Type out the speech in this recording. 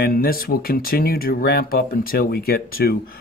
And this will continue to ramp up until we get to